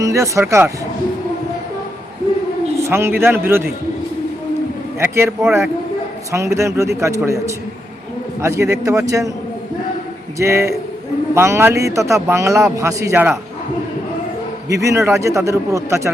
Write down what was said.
কেন্দ্রীয় সরকার সংবিধান বিরোধী, একের পর এক সংবিধান বিরোধী কাজ করে যাচ্ছে। আজকে দেখতে পাচ্ছেন যে বাঙালি তথা বাংলা ভাষী যারা বিভিন্ন রাজ্যে, তাদের উপর অত্যাচার।